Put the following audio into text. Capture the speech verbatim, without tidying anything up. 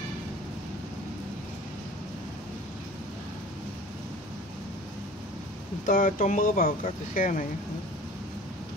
Chúng ta cho mỡ vào các cái khe này.